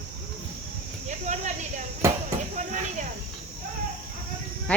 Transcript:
હેઠું અડવા જ નહીં દેવાનું, હેઠું અડવા નહીં દેવાનું.